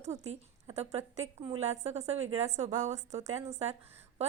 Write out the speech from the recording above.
होती. आता प्रत्येक मुलाचं कसं वेगळा स्वभाव असतो त्यानुसार. पण.